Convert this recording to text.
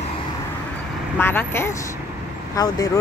Marrakesh, how the road.